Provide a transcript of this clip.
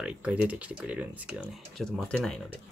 一回出てきてくれるんですけどね。ちょっと待てないので。